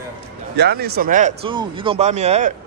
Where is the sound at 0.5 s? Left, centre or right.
Right.